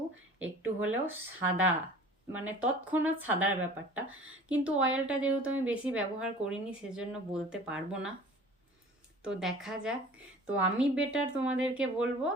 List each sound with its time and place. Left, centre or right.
0.6 s speech: centre
9.2 s speech: centre